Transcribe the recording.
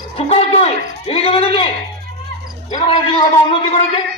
চুপ কর তুই। এদিকে দেখেছিস লেখাপড়া শিখে কত উন্নতি করেছে।